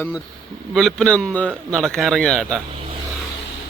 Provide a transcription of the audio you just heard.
വെളുപ്പിനൊന്ന് നടക്കാനിറങ്ങിയ കേട്ടാ.